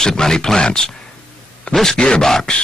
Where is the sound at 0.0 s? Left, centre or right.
Centre.